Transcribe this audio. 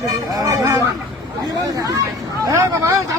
এই বাবা।